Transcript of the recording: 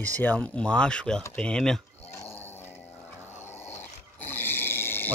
Esse é o macho, é a fêmea.